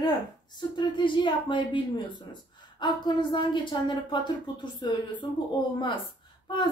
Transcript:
Strateji yapmayı bilmiyorsunuz. Aklınızdan geçenleri patır putur söylüyorsun. Bu olmaz. Bazı